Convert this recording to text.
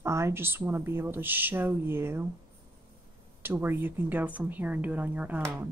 I just want to be able to show you to where you can go from here and do it on your own.